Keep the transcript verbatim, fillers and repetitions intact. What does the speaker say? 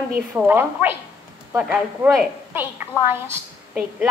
Before, But a great but a great big lion big.